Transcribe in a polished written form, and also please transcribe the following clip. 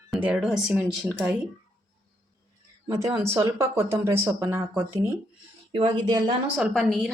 ಒಂದೆರಡು ಹಸಿಮೆಣ್ಸಿನ್ಕಾಯಿ ಮತ್ತು ಒಂದು ಸ್ವಲ್ಪ ಕೊತ್ತಂಬರಿ ಸೊಪ್ಪನ್ನು ಹಾಕ್ಕೋತೀನಿ. ಇವಾಗ ಇದೆಲ್ಲನೂ ಸ್ವಲ್ಪ ನೀರು.